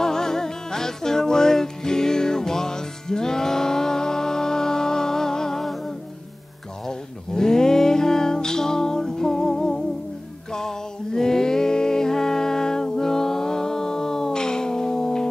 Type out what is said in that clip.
As their work here was done. Gone home. They have gone home. Gone They have gone.